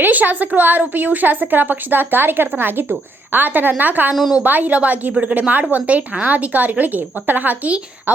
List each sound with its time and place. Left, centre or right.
0.0 s a woman's voice: right
4.1 s a woman's voice: centre
4.4 s a woman's voice: right